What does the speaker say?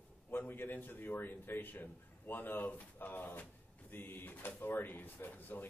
When we get into the orientation, one of the authorities that the zoning